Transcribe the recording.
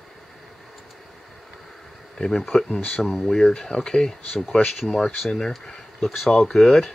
They've been putting some weird, okay, some question marks in there. Looks all good.